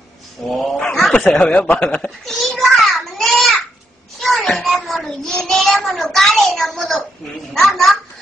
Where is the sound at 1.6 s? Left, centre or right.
Centre.